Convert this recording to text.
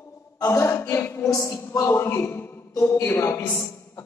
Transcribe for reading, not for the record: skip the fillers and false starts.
अगर ये force equal होंगे तो ये वापिस।